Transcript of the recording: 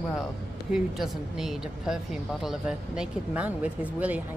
Well, who doesn't need a perfume bottle of a naked man with his willy hanging?